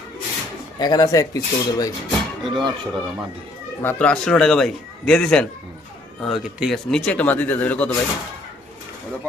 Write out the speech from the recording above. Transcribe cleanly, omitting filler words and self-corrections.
এখানে আছে এক পিস কবুতর ভাই। এটা 800 টাকা মাদি। মাত্র 800 টাকা ভাই দিয়ে দিছেন? ওকে ঠিক আছে। নিচে একটা মাদি দিয়ে যাবে, এটা কত ভাই? ওটা।